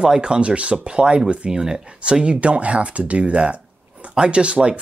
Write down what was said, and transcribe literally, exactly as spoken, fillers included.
Icons are supplied with the unit, so you don't have to do that. I just like